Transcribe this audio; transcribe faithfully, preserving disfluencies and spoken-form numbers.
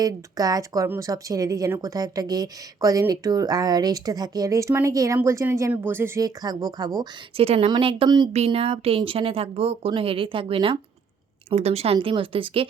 কাজকর্ম সব ছেড়ে দিই, যেন কোথাও একটা গিয়ে কদিন একটু রেস্টে থাকি। রেস্ট মানে কি এরম বলছি না যে আমি বসে শুয়ে থাকবো খাবো, সেটা না, মানে একদম বিনা টেনশানে থাকবো, কোনো হেডেক থাকবে না, একদম শান্তি মস্তিষ্কে।